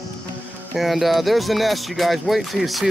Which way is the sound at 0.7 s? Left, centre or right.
Centre.